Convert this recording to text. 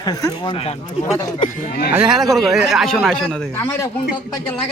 আচ্ছা হ্যাঁ করো, আসো না, আসো না দেখি। আমার ফোনটা।